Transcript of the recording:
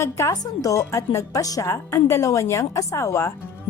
Nagkasundo at nagpasya ang dalawa niyang asawa.